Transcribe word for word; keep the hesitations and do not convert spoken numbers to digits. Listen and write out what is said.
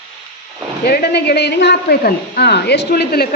ಎರಡನೇ ಗೆಳೆಯನಿಗೆ ಹಾಕ್ಬೇಕಲ್ಲಿ. ಹಾಂ, ಎಷ್ಟು ಉಳಿತು ಲೆಕ್ಕ?